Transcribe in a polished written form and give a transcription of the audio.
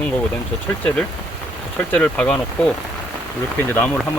거거든. 저 철제를 박아놓고 이렇게 이제 나무를 한번.